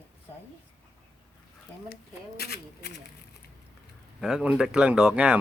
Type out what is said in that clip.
ใส่ แต่มันแข็งนี่เป็นหยัง เออ มันกำลังดอกงาม